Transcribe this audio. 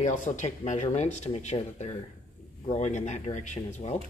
We also take measurements to make sure that they're growing in that direction as well.